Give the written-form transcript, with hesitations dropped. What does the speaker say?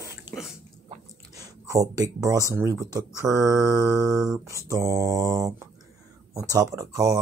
Caught Big Bronson Reed with the curb stomp on top of the car.